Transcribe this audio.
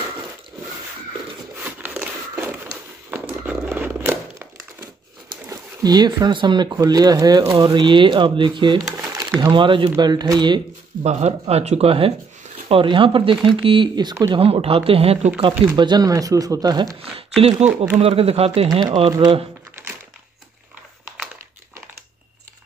ये फ्रेंड्स हमने खोल लिया है और ये आप देखिए कि हमारा जो बेल्ट है ये बाहर आ चुका है। और यहाँ पर देखें कि इसको जब हम उठाते हैं तो काफ़ी वजन महसूस होता है। चलिए इसको ओपन करके दिखाते हैं। और